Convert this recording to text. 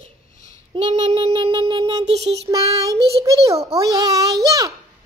Na na na na na na na, this is my music video. Oh yeah, yeah.